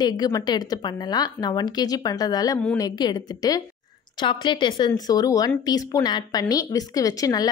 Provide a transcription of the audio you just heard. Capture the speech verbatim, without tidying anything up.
Egg மட்டும் எடுத்து பண்ணலாம். நான் ஒன் கேஜி பண்ணுறதால மூணு எக்கு எடுத்துகிட்டு சாக்லேட் எசன்ஸ் ஒரு one teaspoon add பண்ணி விஸ்கு வச்சு நல்லா.